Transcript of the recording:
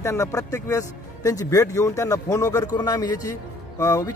त्यांना प्रत्येक वेळेस त्यांची भेट घेऊन त्यांना फोन वगैरे करून आम्ही याची.